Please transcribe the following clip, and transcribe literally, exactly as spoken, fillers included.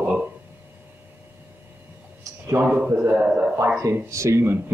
Joined up as a, as a fighting seaman.